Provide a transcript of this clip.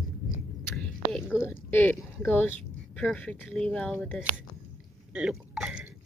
It goes perfectly well with this look.